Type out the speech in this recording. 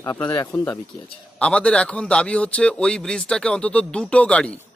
আপনাদের এখন দাবি কি আছে? আমাদের এখন দাবি হচ্ছে ওই ব্রিজটাকে অন্তত দুটো গাড়ি।